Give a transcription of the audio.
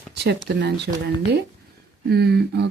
చెప్తున్నాను చూడండి.